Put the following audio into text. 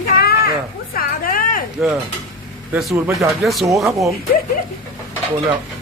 ค่ะ ผู้สาวเด้อ เออ แต่สูตรมาจากยโสครับผม โอนแล้ว